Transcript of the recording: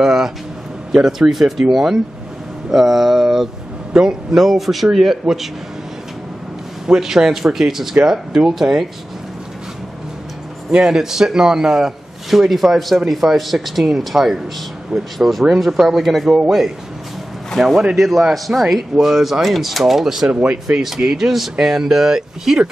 Got a 351. Don't know for sure yet which transfer case it's got. Dual tanks. Yeah, and it's sitting on 285 75 16 tires, which those rims are probably going to go away. Now what I did last night was I installed a set of white face gauges and heater.